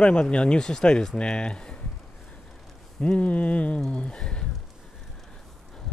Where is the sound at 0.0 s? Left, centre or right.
Centre.